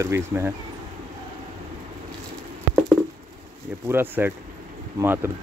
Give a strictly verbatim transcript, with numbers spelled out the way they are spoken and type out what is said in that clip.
भी इसमें है। ये पूरा सेट मात्र।